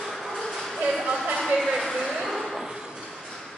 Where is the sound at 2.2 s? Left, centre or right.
Centre.